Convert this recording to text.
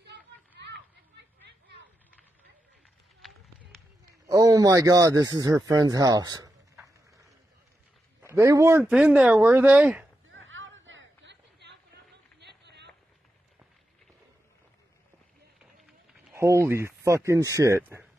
Oh my God, this is her friend's house. They weren't in there, were they? Holy fucking shit.